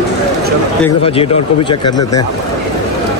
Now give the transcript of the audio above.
एक दफ़ा J dot को भी चेक कर लेते हैं।